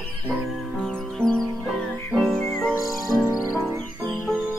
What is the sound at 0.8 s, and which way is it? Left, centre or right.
Music, centre.